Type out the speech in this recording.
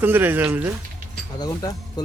কোন ধরে এই জায়গার মধ্যে? আধা ঘন্টা।